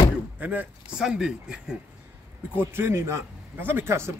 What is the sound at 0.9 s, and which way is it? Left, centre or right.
Speech, centre.